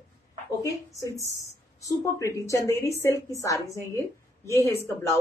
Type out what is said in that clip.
Okay, so it's super pretty. Chanderi silk की साड़ीज हैं ये। ये है इसका ब्लाउज।